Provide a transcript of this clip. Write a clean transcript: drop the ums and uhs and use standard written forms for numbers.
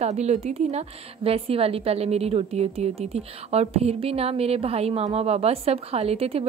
काबिल होती थी ना, वैसी वाली पहले मेरी रोटी होती थी। और फिर भी ना मेरे भाई, मामा, बाबा सब खा लेते थे।